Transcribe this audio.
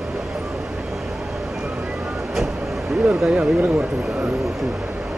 கீழே இருக்காங்க, அவங்களுக்கு மரத்துக்கு.